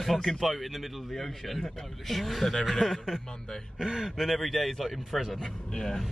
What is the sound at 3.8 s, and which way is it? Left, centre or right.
Speech, centre.